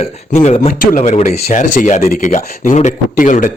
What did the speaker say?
നിങ്ങൾ മറ്റുള്ളവരോട് ഷെയർ ചെയ്യാതിരിക്കുക. നിങ്ങളുടെ കുട്ടികളുടെ.